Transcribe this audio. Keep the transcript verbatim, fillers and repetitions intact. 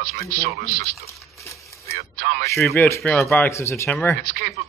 Cosmic solar system. The atomic Should we be able to bring robotics in September? Its capability.